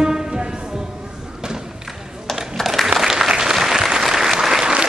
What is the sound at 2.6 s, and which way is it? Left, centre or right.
Applause, centre.